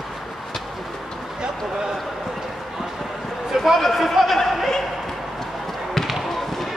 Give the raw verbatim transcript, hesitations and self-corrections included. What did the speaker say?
Sefa abi, Sefa abi.